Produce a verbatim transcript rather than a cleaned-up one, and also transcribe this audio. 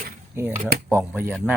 นี่นะครับปล่องพญานาค